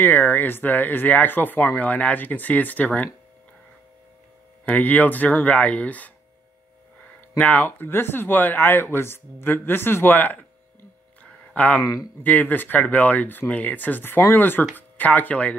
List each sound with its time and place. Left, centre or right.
0.0 s speech: left
4.6 s speech: left
7.3 s speech: centre
11.2 s a sound: centre
12.2 s speech: left